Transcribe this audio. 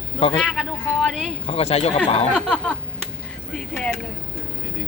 ดูหน้ากับดูคอดิ เขาก็ใช้ยกกระเป๋า สีแทนเลย